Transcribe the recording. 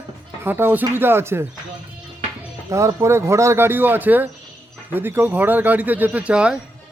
হাঁটা অসুবিধা আছে। তারপরে ঘোড়ার গাড়িও আছে, যদি কেউ ঘোড়ার গাড়িতে যেতে চায়।